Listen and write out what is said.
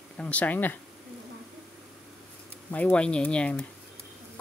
Tăng sáng nè. Máy quay nhẹ nhàng nè.